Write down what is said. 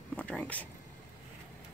More drinks.